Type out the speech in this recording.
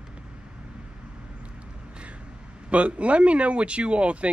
But let me know what you all think.